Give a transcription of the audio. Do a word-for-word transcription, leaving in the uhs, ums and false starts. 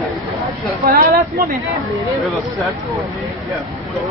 Voilà, last moment. We have a set. Yeah.